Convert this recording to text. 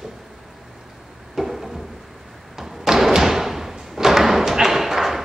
Ay!